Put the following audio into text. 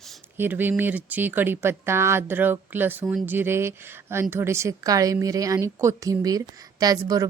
हिरवी मिरची, कढीपत्ता, अद्रक, लसूण, जिरे आणि थोडेसे काळे मिरे आणि कोथिंबीर. त्याचबरोबर.